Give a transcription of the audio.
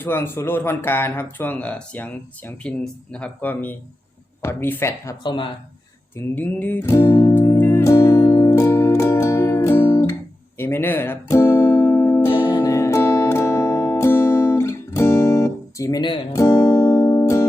ช่วงโซโล่ท่อนกลางนะครับ ช่วงเสียงพิณนะครับ ก็มี คอร์ด B flat ครับเข้ามา ถึงดึงดึง A minor นะครับ G minor นะครับ